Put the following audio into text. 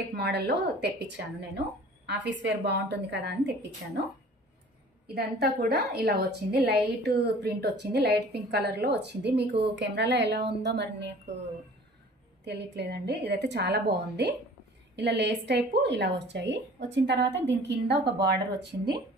మోడల్లో తెప్పించాను నేను. ఆఫీస్ వేర్ బాగుంటుంది కదా అని తెప్పించాను. ఇదంతా కూడా ఇలా వచ్చింది, లైట్ ప్రింట్ వచ్చింది, లైట్ పింక్ కలర్లో వచ్చింది. మీకు కెమెరాలో ఎలా ఉందో మరి నాకు తెలియట్లేదండి. ఇదైతే చాలా బాగుంది. ఇలా లేస్ టైపు ఇలా వచ్చాయి. వచ్చిన తర్వాత దీని కింద ఒక బార్డర్ వచ్చింది.